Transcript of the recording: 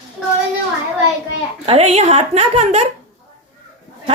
અરે, અહીંયા હાથ નાખ અંદર.